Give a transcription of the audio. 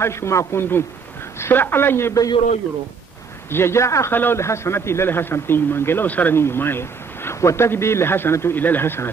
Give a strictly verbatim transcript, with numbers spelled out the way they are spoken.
Haythuma kuntum, sira Ala ɲɛ bɛ yɔrɔ o yɔrɔ. Jaja akhlaw alhasanati ila alhasanati, ɲumankɛlaw sara ni ɲuman ye, wa tagdi alhasanatu ila alhasanati.